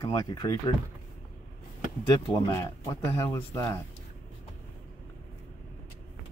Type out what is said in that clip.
Like a creeper. Diplomat. What the hell is that?